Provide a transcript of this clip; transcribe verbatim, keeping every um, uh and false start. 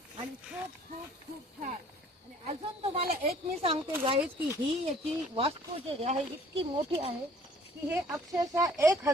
आणि खूप खूप खूप छान. आणि अजून तुम्हाला एक मी सांगते गाईज की ही याची वास्तू जी आहे इतकी मोठी आहे की हे अक्षरशः एक.